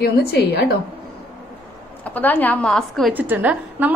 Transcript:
ഒന്ന് ചെയ്യുക കേട്ടോ. അപ്പൊ ദാ ഞാൻ മാസ്ക് വെച്ചിട്ടുണ്ട്. നമ്മൾ